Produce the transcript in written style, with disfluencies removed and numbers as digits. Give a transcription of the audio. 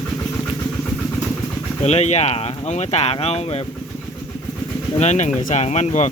ก็เลยอย่าเอาเมือตากเอาแบบน้อยหนึ่งก็ซ่างมัน บ่